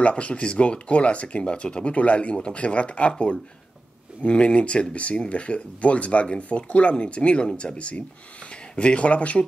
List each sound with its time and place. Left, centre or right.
0.0 s speech: left